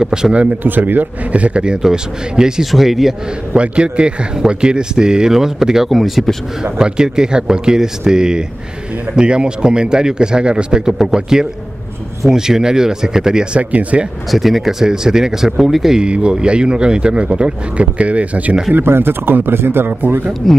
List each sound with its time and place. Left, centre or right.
0.0 s speech: centre
0.7 s speech: right
1.3 s speech: right
1.8 s speech: centre
2.6 s speech: centre
3.5 s speech: right; by 6.2 s centre
6.6 s speech: centre
10.9 s speech: centre
13.6 s speech: right
14.3 s speech: centre
16.0 s speech: right
18.8 s speech: right
20.4 s speech: centre